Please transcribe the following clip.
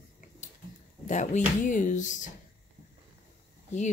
That we used.